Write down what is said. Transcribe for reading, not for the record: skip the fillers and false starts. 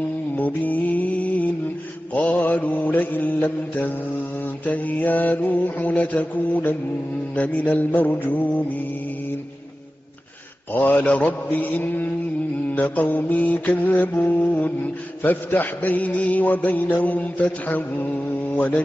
مبين. قالوا لئن لم تنته يا نوح لتكونن من المرجومين. قال رب إن قومي كذبون فافتح بيني وبينهم فتحا.